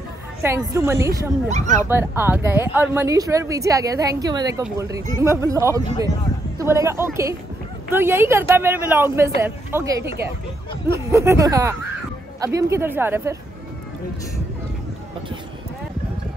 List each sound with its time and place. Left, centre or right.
0.4 s speech: centre
1.5 s speech: right
1.9 s speech: centre